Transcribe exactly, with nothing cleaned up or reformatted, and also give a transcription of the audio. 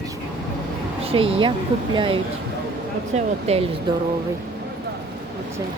Ще й як купляють. Оце отель здоровий. Оце.